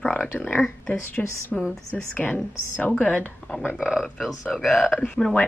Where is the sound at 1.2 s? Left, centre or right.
Centre.